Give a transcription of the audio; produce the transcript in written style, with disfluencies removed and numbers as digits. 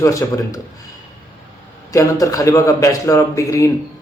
वर्षापर्यंत. त्यानंतर खाली बघा, Bachelor of Degree in.